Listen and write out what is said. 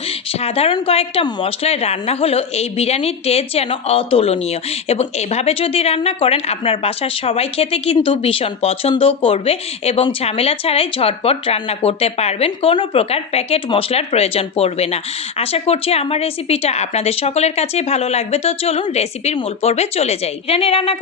সাধারণ কয়েকটা মশলায় রান্না হলো এই বিরিয়ানির টেস্ট যেন অতুলনীয় এবং এভাবে যদি রান্না করেন আপনার বাসার সবাই খেতে কিন্তু ভীষণ পছন্দ করবে এবং ঝামেলা ছাড়াই ঝটপট রান্না করতে পারবেন, কোনো প্রকার প্যাকেট মশলার প্রয়োজন পড়বে না। আশা করছি আমার রেসিপিটা আপনাদের সকলের কাছেই ভালো লাগবে। তো চলুন রেসিপির মূল পর্বে চলে যাই। বিরিয়ানি রান্না।